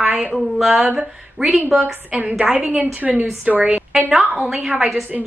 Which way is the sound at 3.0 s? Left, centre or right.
Right.